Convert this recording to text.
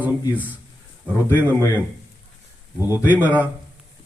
Разом із родинами Володимира.